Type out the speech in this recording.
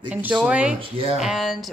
Thank you so Enjoy. much. Yeah. And